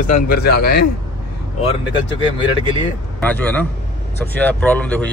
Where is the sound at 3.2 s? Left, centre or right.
Centre.